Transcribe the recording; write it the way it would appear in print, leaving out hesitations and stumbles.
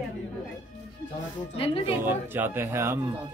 तो अब जाते हैं हम।